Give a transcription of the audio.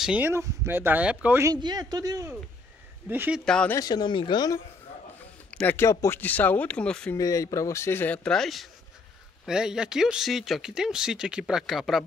Sino, né, da época. Hoje em dia é tudo digital, né, se eu não me engano. Aqui é o posto de saúde, como eu filmei aí pra vocês aí atrás, né? E aqui o sítio, aqui tem um sítio aqui pra cá, pra